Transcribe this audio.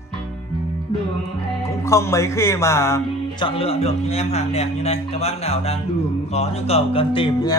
Cũng không mấy khi mà chọn lựa được những em hàng đẹp như này. Các bác nào đang có nhu cầu cần tìm những em.